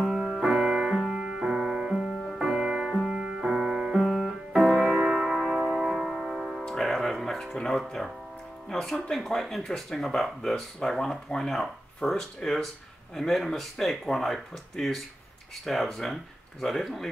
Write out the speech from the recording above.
I added an extra note there. Now, something quite interesting about this that I want to point out. First is I made a mistake when I put these staves in, because I didn't leave